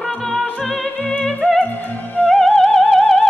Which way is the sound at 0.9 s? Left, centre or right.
Left.